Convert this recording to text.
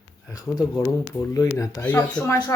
এখনো তো গরম পড়লোই না, তাই এত। সব সময়।